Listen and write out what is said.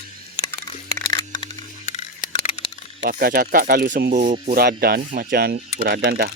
Pakar cakap kalau sembur Furadan, macam Furadan dah.